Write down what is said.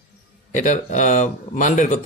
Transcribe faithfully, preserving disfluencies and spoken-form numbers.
এটার মান বের করতে।